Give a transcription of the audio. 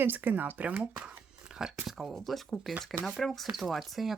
Куп'янський напрямок, Харківська область, Куп'янський напрямок, ситуація.